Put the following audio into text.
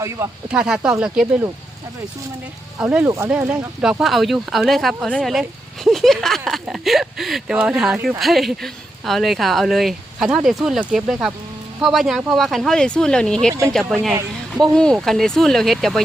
เอาอยู่บ่ ถ้าต้องแล้วเก็บเลยลูก ถ้าไปสู้มันเด้ เอาเลยลูกเอาเลยเอาเลย ดอกพ่อเอาอยู่เอาเลยครับเอาเลยเอาเลย แต่ว่าถาคือไปเอาเลยค่ะ เอาเลยคันเฮาได้สู้แล้วเก็บเลยครับเพราะว่าหยังเพราะว่าคันเฮาได้สู้แล้วนี่เฮ็ดมันจะบ่ใหญ่บ่ฮู้คันได้สู้แล้วเฮ็ดจะบ่